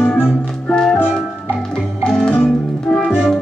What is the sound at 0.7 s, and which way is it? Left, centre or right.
Music, centre.